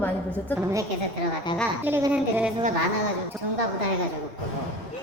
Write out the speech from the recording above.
많이 보셨죠? 검색해서 들어가다가 클릭을 했는데 조회수가 많아가지고 좋은가 보다 해가지고 보고.